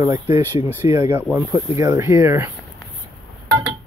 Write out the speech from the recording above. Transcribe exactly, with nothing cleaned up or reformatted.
Like this, you can see I got one put together here.